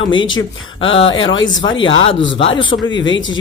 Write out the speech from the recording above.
Realmente heróis variados, vários sobreviventes.